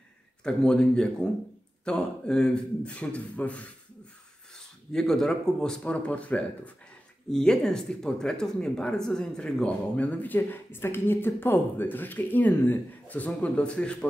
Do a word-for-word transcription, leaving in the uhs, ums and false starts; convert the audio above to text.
W tak młodym wieku, to wśród w, w, w jego dorobku było sporo portretów. I jeden z tych portretów mnie bardzo zaintrygował, mianowicie jest taki nietypowy, troszeczkę inny w stosunku do tych